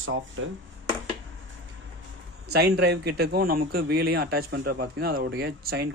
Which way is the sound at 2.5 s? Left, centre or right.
Right.